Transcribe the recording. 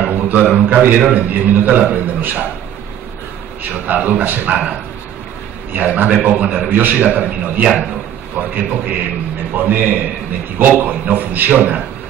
Computadora nunca vieron, en 10 minutos la aprenden a usar. Yo tardo una semana. Y además me pongo nervioso y la termino odiando. ¿Por qué? Porque me equivoco y no funciona.